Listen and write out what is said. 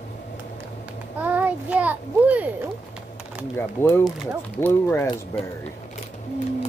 I got blue. You got blue? That's blue raspberry.